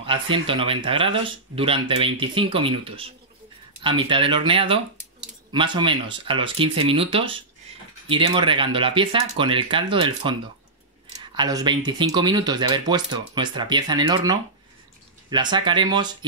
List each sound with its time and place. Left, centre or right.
0.0 s speech: centre
11.3 s speech: centre